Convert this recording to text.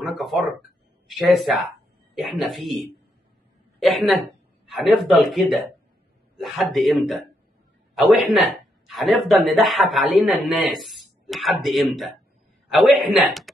هناك فرق شاسع إحنا فيه. إحنا هنفضل كده لحد إمتى؟ أو إحنا هنفضل نضحك علينا الناس لحد إمتى؟ أو إحنا.